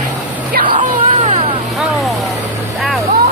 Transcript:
Oh, it's out.